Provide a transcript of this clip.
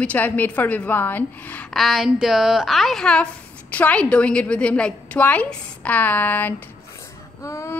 Which I've made for Vivaan, and I have tried doing it with him like twice, and.